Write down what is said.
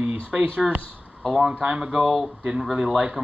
The spacers a long time ago, didn't really like them.